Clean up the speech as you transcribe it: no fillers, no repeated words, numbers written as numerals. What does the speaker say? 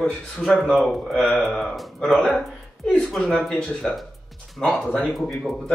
Służebną rolę i służy nam 5-6 lat. No, to zanim kupi komputer,